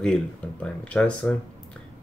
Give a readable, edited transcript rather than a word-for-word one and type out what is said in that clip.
אפריל 2019.